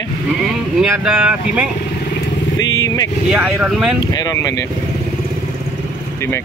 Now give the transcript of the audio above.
Ini ada T-Max. T-Max. Iya, Iron Man. Iron Man ya. T-Max.